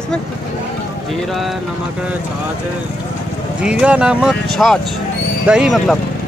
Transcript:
इसमें? जीरा है, नमक है, छाछ है। जीरा, नमक, छाछ, दही मतलब।